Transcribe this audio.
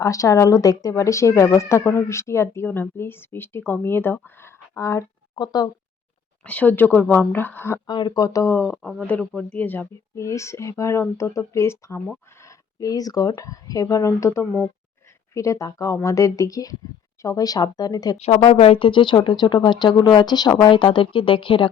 আশার আলো দেখতে পারে সেই ব্যবস্থা করো। বৃষ্টি আর দিও না প্লিজ, বৃষ্টি কমিয়ে দাও। আর কত সহ্য করবো আমরা, আর কত আমাদের উপর দিয়ে যাবে? প্লিজ এবার অন্তত প্লিজ থামো, প্লিজ গড, এবার অন্তত মুখ ফিরে তাকাও আমাদের দিকে। সবাই সাবধানে থেকো। সবার বাড়িতে যে ছোট ছোট বাচ্চাগুলো আছে সবাই তাদেরকে দেখে রাখো।